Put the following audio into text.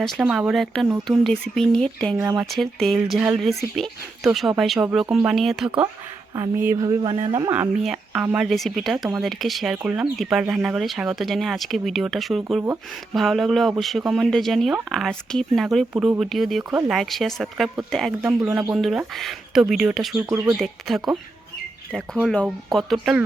আসলাম আবারও একটা নতুন রেসিপি নিয়ে, ট্যাংরা মাছের তেল ঝাল রেসিপি। তো সবাই সব রকম বানিয়ে থাকো, আমি এভাবে বানালাম। আমি আমার রেসিপিটা তোমাদেরকে শেয়ার করলাম। দীপার রান্নাঘরে স্বাগত জানিয়ে আজকে ভিডিওটা শুরু করব। ভালো লাগলে অবশ্যই কমেন্টে জানিও, আর স্কিপ না করে পুরো ভিডিও দেখো। Like, share, subscribe করতে একদম ভুলো না বন্ধুরা। তো ভিডিওটা শুরু করব, দেখতে থাকো। দেখো কতটা।